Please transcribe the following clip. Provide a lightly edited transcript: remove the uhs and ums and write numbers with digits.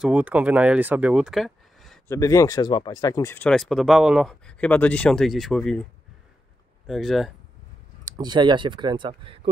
Łódką, wynajęli sobie łódkę, żeby większe złapać. Tak im się wczoraj spodobało, no chyba do 10 gdzieś łowili. Także dzisiaj ja się wkręcam.